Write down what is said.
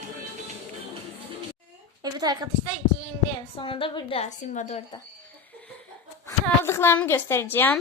Evet arkadaşlar, giyindim. Sonra da burada, Simba da orada. Aldıklarımı göstereceğim.